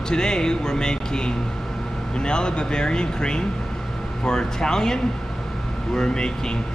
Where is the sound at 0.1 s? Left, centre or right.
Centre.